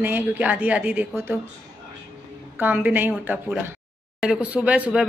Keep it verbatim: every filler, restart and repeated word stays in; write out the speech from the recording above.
नहीं है, क्योंकि आधी आधी देखो तो काम भी नहीं होता पूरा। देखो सुबह सुबह।